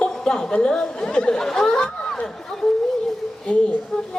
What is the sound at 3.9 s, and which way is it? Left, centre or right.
Speech, centre.